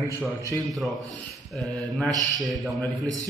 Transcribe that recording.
Ricciolo al Centro nasce da una riflessione.